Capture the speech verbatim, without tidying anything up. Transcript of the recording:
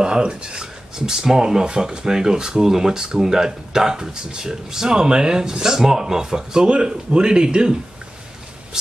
Some smart motherfuckers, man. Go to school and went to school and got doctorates and shit. No, man. Some smart motherfuckers. But what what did they do?